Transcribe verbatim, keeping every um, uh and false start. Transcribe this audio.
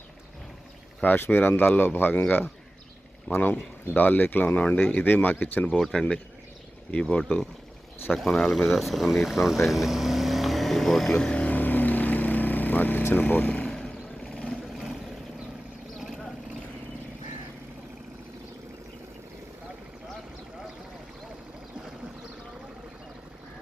కాశ్మీర్ అందాల్లో భాగంగా మనం డాల్ లేక్లో ఉన్నామండి. ఇది మాకు ఇచ్చిన బోట్ అండి. ఈ బోటు సగం నేల మీద సగం నీటిలో ఉంటాయండి ఈ బోట్లు. మాకు ఇచ్చిన బోటు.